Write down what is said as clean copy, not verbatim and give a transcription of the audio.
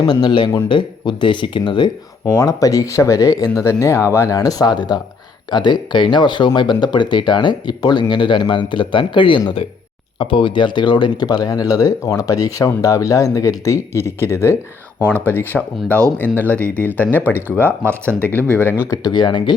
എന്നുള്ളതും കൊണ്ട് ഉദ്ദേശിക്കുന്നത് ഓണപ്പരീക്ഷ വരെ എന്ന് തന്നെ ആവാനാണ് സാധ്യത. അത് കഴിഞ്ഞ വർഷവുമായി ബന്ധപ്പെടുത്തിയിട്ടാണ് ഇപ്പോൾ ഇങ്ങനൊരു അനുമാനത്തിലെത്താൻ കഴിയുന്നത്. അപ്പോൾ വിദ്യാർത്ഥികളോട് എനിക്ക് പറയാനുള്ളത്, ഓണപ്പരീക്ഷ ഉണ്ടാവില്ല എന്ന് കരുതി ഇരിക്കരുത്. ഓണപ്പരീക്ഷ ഉണ്ടാവും എന്നുള്ള രീതിയിൽ തന്നെ പഠിക്കുക. മറിച്ച് എന്തെങ്കിലും വിവരങ്ങൾ കിട്ടുകയാണെങ്കിൽ.